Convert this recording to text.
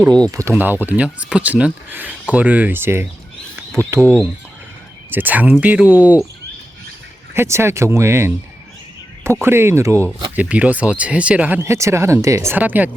로 보통 나오거든요. 스포츠는 그거를 이제 보통 이제 장비로 해체할 경우엔 포크레인으로 이제 밀어서 해체를 하는데 사람이 할